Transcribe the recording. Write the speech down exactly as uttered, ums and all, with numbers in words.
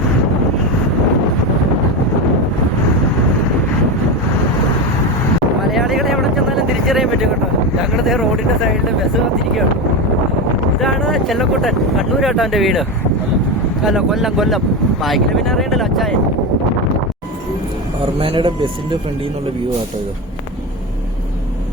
മലയാളികളെ എവിടെ ചെന്നാലും തിരിച്ചറിയാൻ പറ്റും കേട്ടോ. ഞങ്ങളിതേ റോഡിന്റെ സൈഡിൽ ബസ് കാത്തിരിക്കുകയാണ്. ഇതാണ് ചെല്ലക്കുട്ടൻ, കണ്ണൂരാട്ടോ എന്റെ വീട്. അല്ല, കൊല്ലം കൊല്ലം. ബാക്കിലെ പിന്നെ അറിയണ്ടല്ലോ അച്ചായൻ. അർമേനയുടെ ബസ്സിന്റെ ഫ്രണ്ടിൽ നിന്നുള്ള വ്യൂ ആട്ടോ ഇത്.